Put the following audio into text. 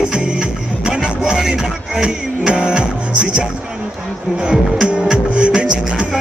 Mwana gw'olina akayimba sikyakala.